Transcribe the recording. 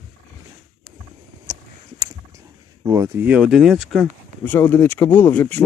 От, є одиничка. Вже одиничка була, вже пішло.